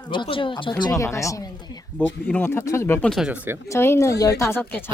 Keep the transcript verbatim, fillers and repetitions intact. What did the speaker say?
저쪽, 아, 별로 저쪽에 많아요? 가시면 돼요. 뭐 이런 거 타, 몇 번 찾으셨어요? 저희는 열다섯 개.